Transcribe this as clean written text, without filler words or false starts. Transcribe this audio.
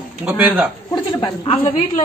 உங்க பேர் தான். குடிச்சிட்டு பாருங்க. அங்க வீட்டுல.